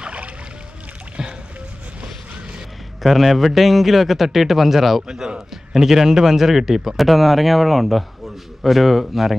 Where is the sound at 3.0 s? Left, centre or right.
Centre.